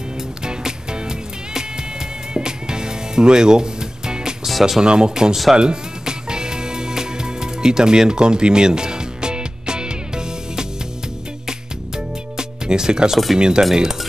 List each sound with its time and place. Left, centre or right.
0.4 s music: right
4.5 s music: centre
4.8 s speech: right
5.3 s speech: centre
5.6 s music: right
12.4 s music: right
13.4 s speech: right